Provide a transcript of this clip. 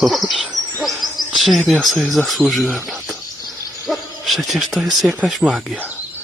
Boże, czym ja sobie zasłużyłem na to? Przecież to jest jakaś magia.